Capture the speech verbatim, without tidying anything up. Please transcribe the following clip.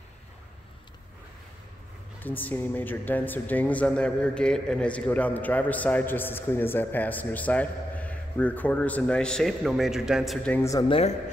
Didn't see any major dents or dings on that rear gate, and as you go down the driver's side, just as clean as that passenger side. Rear quarter is in nice shape, no major dents or dings on there.